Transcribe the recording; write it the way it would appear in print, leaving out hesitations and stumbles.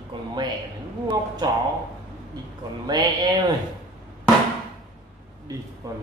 Con mẹ này, ngóc chó. Đi con mẹ này. Đi con.